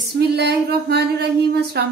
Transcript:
बिस्मिल्लाहिर्रहमानिर्रहीम। अस्सलाम।